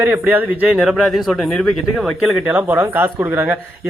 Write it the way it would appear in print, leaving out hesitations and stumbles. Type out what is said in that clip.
எப்படியாவது விஜய் நிரபராதின்னு சொல்லிட்டு நிரூபிக்கிறதுக்கு வக்கீல் கிட்ட எல்லாம் போறாங்க, காசு கொடுக்குறாங்க.